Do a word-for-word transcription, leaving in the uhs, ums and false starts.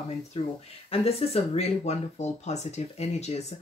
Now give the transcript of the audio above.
Coming through. And this is a really wonderful positive energies.